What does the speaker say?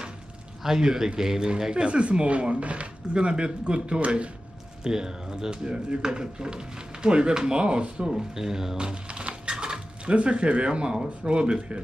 I use the gaming. I got This is a small one. It's gonna be a good toy. Yeah. This, Yeah, you got a toy. Oh, you got mouse too. Yeah. That's a heavier mouse, a little bit heavier.